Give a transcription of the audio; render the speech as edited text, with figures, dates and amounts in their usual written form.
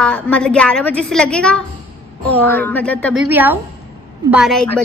मतलब 11 बजे से लगेगा और मतलब तभी भी आओ 12-1 बजे।